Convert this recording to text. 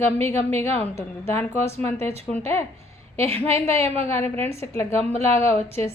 Gummy గమ్మీగా ఉంటుంది. దానికోసం అని తెచ్చుకుంటే ఏమైందో ఏమో కానీ ఫ్రెండ్స్, ఇట్లా గమ్ములాగా వచ్చేసి.